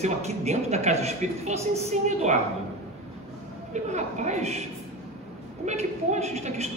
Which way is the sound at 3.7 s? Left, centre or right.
Right.